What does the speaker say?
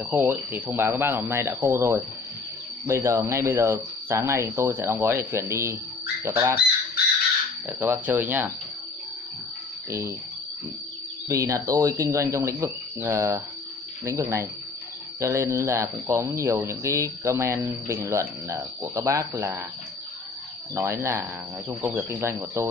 Khô ấy, thì thông báo các bác hôm nay đã khô rồi. Bây giờ, ngay bây giờ sáng nay tôi sẽ đóng gói để chuyển đi cho các bác, để các bác chơi nhá. Thì vì là tôi kinh doanh trong lĩnh vực này, cho nên là cũng có nhiều những cái comment bình luận của các bác là nói là nói chung công việc kinh doanh của tôi.